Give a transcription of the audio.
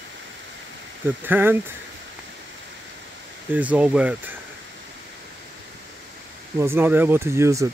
The tent is all wet. Was not able to use it.